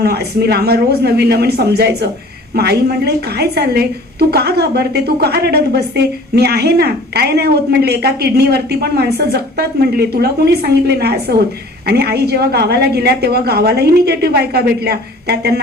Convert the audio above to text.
अस्मिला आम्हाला रोज नवीन नवीन समजायचं. मग आई म्हणले, काय चाललंय, तू का घाबरते, तू का रडत बसते, मी आहे ना, काय नाही होत म्हटले, एका किडनीवरती पण माणसं जगतात म्हटले, तुला कोणी सांगितले ना असं होत. आणि आई जेव्हा गावाला गेल्या तेव्हा गावालाही निगेटिव्ह बायका भेटल्या, त्या त्यांना.